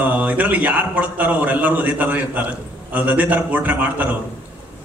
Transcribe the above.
ಇದರಲ್ಲಿ ಯಾರು ಪಡ್ತಾರೋ ಅವರೆಲ್ಲರೂ ಅದೇ ತರ ಇರ್ತಾರೆ, ಅದೇ ತರ ಪೋರ್ಟ್ರೆ ಮಾಡ್ತಾರೆ ಅವರು.